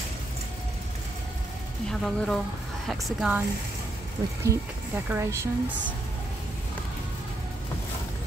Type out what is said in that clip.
We have a little hexagon with pink decorations.